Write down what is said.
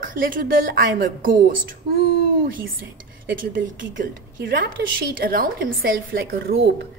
Little Bill, I'm a ghost. Ooh, he said. Little Bill giggled. He wrapped a sheet around himself like a robe.